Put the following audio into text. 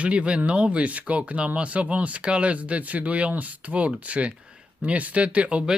Możliwy nowy skok na masową skalę zdecydują stwórcy. Niestety obecnie.